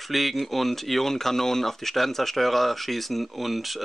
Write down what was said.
Fliegen und Ionenkanonen auf die Sternenzerstörer schießen und